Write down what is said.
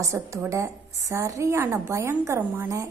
வாசத்தோட சரியான பயங்கரமான.